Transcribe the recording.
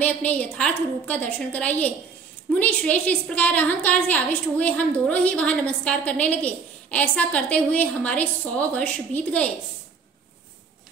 अपने यथार्थ रूप का दर्शन कराइए। मुनि श्रेष्ठ, इस प्रकार अहंकार से आविष्ट हुए हम दोनों ही वहां नमस्कार करने लगे। ऐसा करते हुए हमारे 100 वर्ष बीत गए।